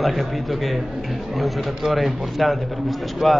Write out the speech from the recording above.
Ha capito che è un giocatore importante per questa squadra.